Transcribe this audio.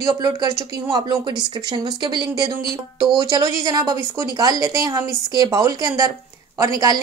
Upload कर चुकी हूँ, आप लोगों को डिस्क्रिप्शन में उसके भी लिंक दे दूंगी। तो चलो जी जनाब, अब इसको निकाल लेते हैं हम इसके बाउल के अंदर। और निकालने